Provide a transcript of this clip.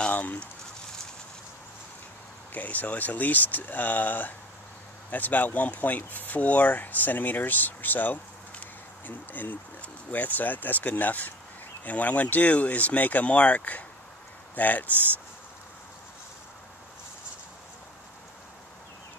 Okay, so it's at least, that's about 1.4 centimeters or so in width, so that's good enough. And what I'm going to do is make a mark that's